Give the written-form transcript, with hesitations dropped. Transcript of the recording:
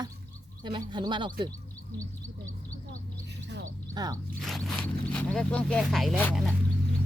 ใช่ไหมหนุมานออกศึก อ้าว งั้นก็ต้องแก้ไขแล้วงั้นอ่ะ